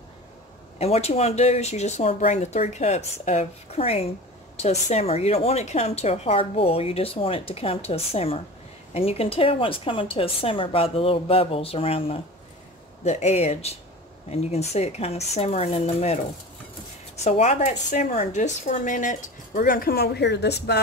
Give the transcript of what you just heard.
And what you want to do is you just want to bring the 3 cups of cream to a simmer. You don't want it to come to a hard boil. You just want it to come to a simmer. And you can tell when it's coming to a simmer by the little bubbles around the edge. And you can see it kind of simmering in the middle. So while that's simmering just for a minute, we're going to come over here to this bowl.